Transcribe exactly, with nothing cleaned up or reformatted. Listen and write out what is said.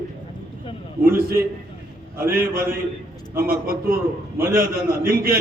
ಉಳಿಸಿ, ಅದೇ ಬಾರಿ ನಮ್ಮ ಕೊತ್ತೂರು ಮರ್ಯಾದನ್ನ ನಿಮ್ಗೆ.